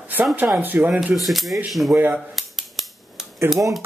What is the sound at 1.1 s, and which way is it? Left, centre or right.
Speech, centre.